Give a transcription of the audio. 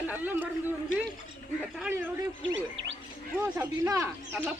நல்ல மருந்து வந்து இந்த தாளியோடைய பூ சாப்பிட்டீங்கன்னா நல்லா.